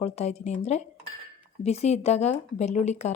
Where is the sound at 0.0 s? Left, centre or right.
Left.